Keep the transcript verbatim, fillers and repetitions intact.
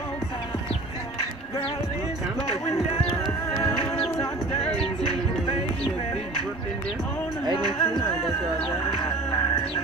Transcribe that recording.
Girl, it's going down. Talk dirty to you, baby. Big brick in there. I didn't see none, that's why I got it.